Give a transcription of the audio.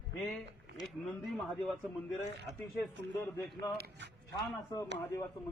हे एक नंदी महादेवाचं मंदिर आहे. अतिशय सुंदर देखणं छान असं महादेवाचं मंदिर.